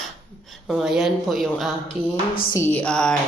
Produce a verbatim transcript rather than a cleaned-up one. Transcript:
Oh, ayan po yung aking C R.